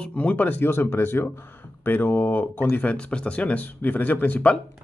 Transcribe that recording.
Muy parecidos en precio, pero con diferentes prestaciones. Diferencia principal,